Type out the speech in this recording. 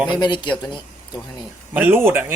ไม่ได้เกี่ยวตัวนี้ตัวข้างนี้ มันรูดอ่ะ